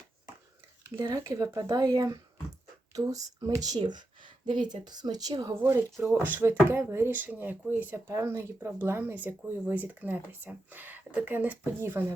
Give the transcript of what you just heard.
Для раків випадає туз мечів. Дивіться, туз мечів говорить про швидке вирішення якоїсь певної проблеми, з якою ви зіткнетеся. Таке несподіване.